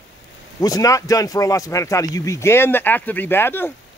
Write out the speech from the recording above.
was not done for Allah subhanahu wa ta'ala. You began the act of ibadah.